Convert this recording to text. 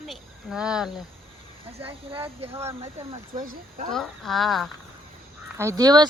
હા લે. તો હા, અહીં દિવસ.